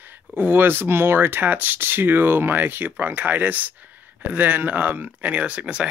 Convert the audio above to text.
was more attached to my acute bronchitis than any other sickness I